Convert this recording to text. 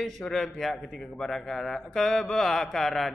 Insurans pihak ketiga kebakaran.